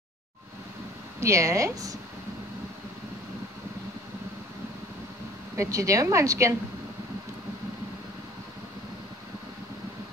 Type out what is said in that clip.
Yes? What you doing, Munchkin?